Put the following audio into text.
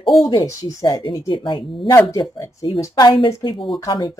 All this, she said, and it didn't make no difference. He was famous. People were coming for